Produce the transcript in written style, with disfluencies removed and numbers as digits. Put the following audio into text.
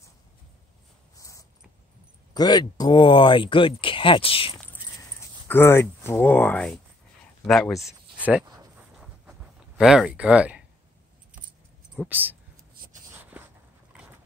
Good boy. Good catch. Good boy. That was sit. Very good. Oops.